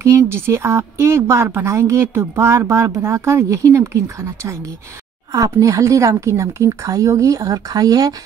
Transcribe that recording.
जिसे आप एक बार बनाएंगे तो बार बार बनाकर यही नमकीन खाना चाहेंगे। आपने हल्दीराम की नमकीन खाई होगी, अगर खाई है।